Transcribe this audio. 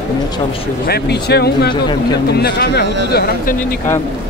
Çalışıyoruz. मैं पीछे हूँ, मैं तो Hem kendimiz तुमने कहा मैं हुदूद हरम से नहीं निकला। Hem